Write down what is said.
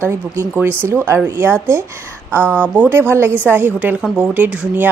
আমি বুকিং কৰিছিলোঁ আৰু ইয়াতে বহুতেই ভাল লাগিছে আহি। হোটেলখন বহুতেই ধুনীয়া।